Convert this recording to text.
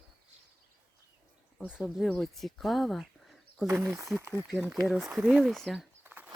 Особливо цікава, коли не всі пуп'янки розкрилися.